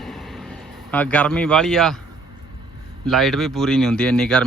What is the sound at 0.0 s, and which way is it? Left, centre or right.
Vehicle, centre.